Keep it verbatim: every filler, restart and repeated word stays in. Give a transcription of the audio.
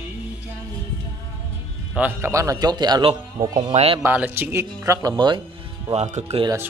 Rồi các bác nào chốt thì alo, một con máy ba không chín X rất là mới và cực kỳ là.